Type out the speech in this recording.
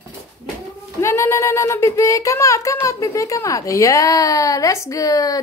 No, no, no, no, no, no, baby. Come out, come out, baby, come out. Yeah, that's good.